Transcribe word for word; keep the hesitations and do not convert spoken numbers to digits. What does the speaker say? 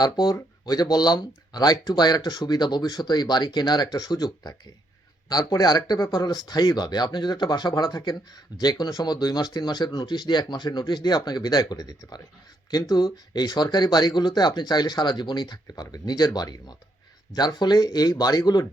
তারপর ওই যে বললাম, রাইট টু বাইয়ের একটা সুবিধা, ভবিষ্যতে এই বাড়ি কেনার একটা সুযোগ থাকে। তারপরে আরেকটা ব্যাপার হলো স্থায়ীভাবে আপনি যদি একটা বাসা ভাড়া থাকেন, যে কোনো সময় দুই মাস তিন মাসের নোটিশ দিয়ে, এক মাসের নোটিশ দিয়ে আপনাকে বিদায় করে দিতে পারে। কিন্তু এই সরকারি বাড়িগুলোতে আপনি চাইলে সারা জীবনই থাকতে পারবেন নিজের বাড়ির মতো। যার ফলে এই বাড়িগুলো।